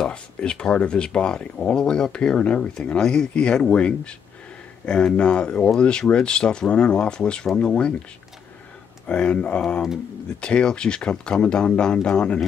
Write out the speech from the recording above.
Stuff is part of his body, all the way up here and everything. And I think he had wings, and all of this red stuff running off was from the wings. And the tail just coming down, down, down, and